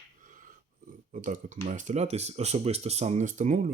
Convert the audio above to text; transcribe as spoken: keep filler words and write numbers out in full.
Отак от має вставлятись. Особисто сам не встановлював.